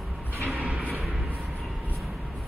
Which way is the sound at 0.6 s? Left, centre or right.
Right.